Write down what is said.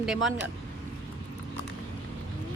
เดมอนก่อน